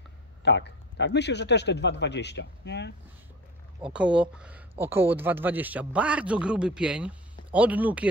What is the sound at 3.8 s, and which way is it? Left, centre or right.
Speech, centre.